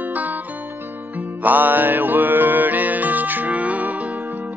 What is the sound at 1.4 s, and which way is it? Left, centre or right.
Music, right.